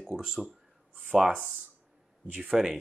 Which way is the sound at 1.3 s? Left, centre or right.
Right.